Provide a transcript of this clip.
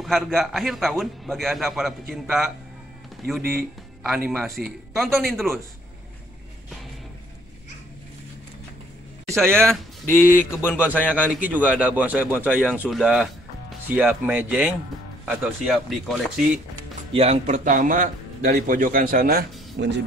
Harga akhir tahun bagi Anda para pecinta Yudi Animasi. Tontonin terus. Saya di kebun bonsainya Kang Diki juga ada bonsai-bonsai yang sudah siap mejeng atau siap dikoleksi. Yang pertama dari pojokan sana, mungkin.